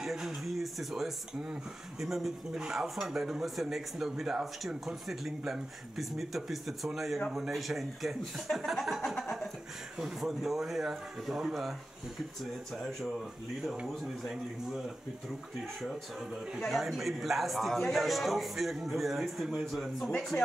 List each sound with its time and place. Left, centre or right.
0.0 s speech: centre
9.1 s a sound: centre
9.9 s speech: centre
16.5 s speech: centre
20.3 s speech: left